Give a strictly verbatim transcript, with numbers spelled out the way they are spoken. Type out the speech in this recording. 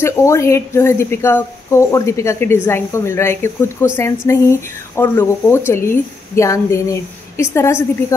और हेट जो है दीपिका को और दीपिका के डिज़ाइन को मिल रहा है कि खुद को सेंस नहीं और लोगों को चली ज्ञान देने। इस तरह से दीपिका।